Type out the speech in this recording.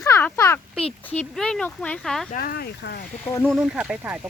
ค่ะฝากปิดคลิปด้วยนกไหมคะ ได้ค่ะ ทุกคนนู่นๆค่ะไปถ่ายตรง